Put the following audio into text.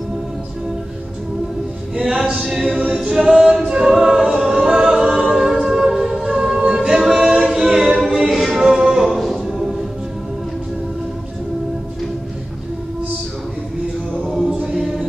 And our children come, and they will hear me roar. So give me hope in